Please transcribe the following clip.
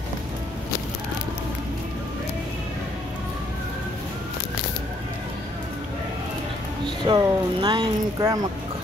So 9 gram of